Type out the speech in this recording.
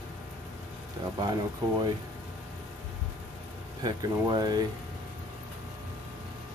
The albino koi pecking away.